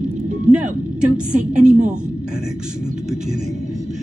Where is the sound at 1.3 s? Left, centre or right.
Right.